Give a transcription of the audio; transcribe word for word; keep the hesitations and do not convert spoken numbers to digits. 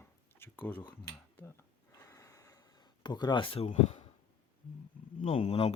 Чи кожух на. Та. Покрасив. Ну, вона.